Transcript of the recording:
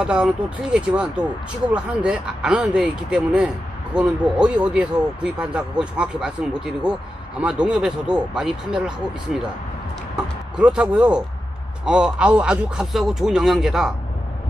마다는 또 틀리겠지만 또 취급을 하는데 안 하는 데 있기 때문에 그거는 뭐 어디 어디에서 구입한다 그건 정확히 말씀을 못 드리고 아마 농협에서도 많이 판매를 하고 있습니다. 그렇다고요. 아우 아주 값싸고 좋은 영양제다.